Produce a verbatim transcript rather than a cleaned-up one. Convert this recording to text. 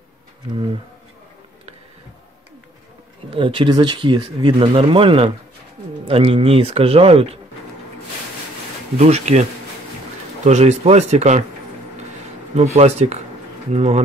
Через очки видно нормально, они не искажают. Дужки тоже из пластика. Ну, пластик немного.